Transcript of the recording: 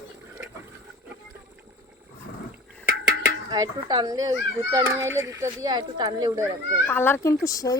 আর একটু টানলে, ওই দুধটা নিয়ে এলে দুধটা দিয়ে আর একটু টানলে উঠে রাখবে। কালার কিন্তু সেই।